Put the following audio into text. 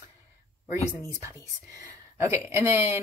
We're using these puppies. Okay, and then